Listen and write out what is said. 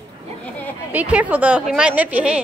Be careful though, you might nip your hand.